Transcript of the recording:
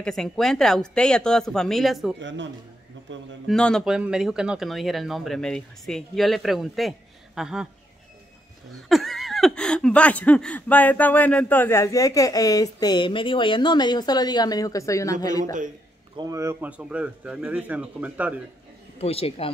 Que se encuentra, a usted y a toda su familia. Su... Anónimo, no podemos dar nombre. No, no podemos, me dijo que no dijera el nombre, me dijo, sí. Yo le pregunté, ajá. Vaya, vaya, está bueno entonces. Así es que, me dijo ella, no, me dijo, solo diga, me dijo que soy una angelita. Pregunta, ¿cómo me veo con el sombrero? Ahí me dicen en los comentarios. Puchica.